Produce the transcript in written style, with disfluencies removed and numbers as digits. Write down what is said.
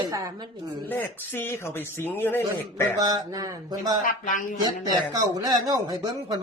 ค่ะ มันเป็น 4 เลข 4 เข้าไปสิงอยู่ในเลข 8 เพิ่นว่า นั่น เพิ่นว่า ทับหลังอยู่ 789 แลเงาให้เบิ่ง เพิ่น